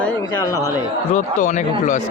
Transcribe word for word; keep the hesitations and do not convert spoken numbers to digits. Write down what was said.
ইনশাআল্লাহ ভালোই। রোদ তো অনেক উঠলো আজকে।